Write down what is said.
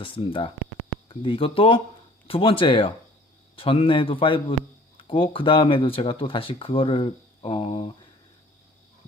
있었습니다. 근데 이것도 두 번째예요. 전에도 5고 그 다음에도 제가 또 다시 그거를.